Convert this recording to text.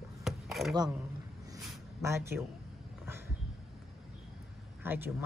Cũng gần 3 triệu, 2 triệu.